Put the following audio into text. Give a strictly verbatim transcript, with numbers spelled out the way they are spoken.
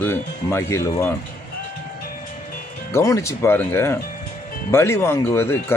மகிழுவான். கவனிச்சு பாருங்க, பலி வாங்குவது.